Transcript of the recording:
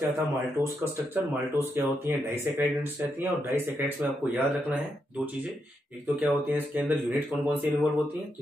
क्या था माल्टोज का स्ट्रक्चर। माल्टोज क्या होती है, डाइसैकेराइड यूनिट्स रहती हैं, और डाइसैकेराइड्स में आपको याद रखना है दो चीजें, एक तो क्या होती है इसके अंदर यूनिट कौन कौन सी इन्वॉल्व होती है, तो।